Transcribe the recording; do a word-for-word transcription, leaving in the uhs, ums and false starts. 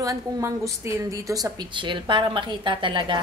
Kong mangustin dito sa pitchel para makita talaga.